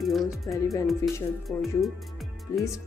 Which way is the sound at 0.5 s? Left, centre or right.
Centre.